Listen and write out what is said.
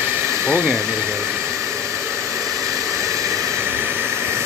हो गए हैं मेरे ख्याल से।